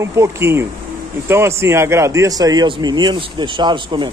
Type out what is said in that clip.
Um pouquinho. Então, assim, agradeço aí aos meninos que deixaram os comentários.